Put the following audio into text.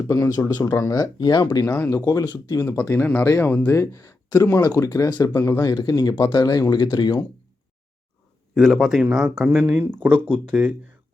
சிற்பங்கள்னு சொல்லிட்டு சொல்கிறாங்க. ஏன் அப்படின்னா இந்த கோவிலை சுற்றி வந்து பார்த்திங்கன்னா நிறையா வந்து திருமாலை குறிக்கிற சிற்பங்கள் தான் இருக்குது. நீங்கள் பார்த்தாலே உங்களுக்கே தெரியும். இதில் பார்த்தீங்கன்னா கண்ணனின் குடக்கூத்து,